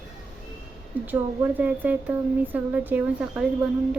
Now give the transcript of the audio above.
जॉबवर जायचं आहे, तर मी सगळं जेवण सकाळीच बनवून.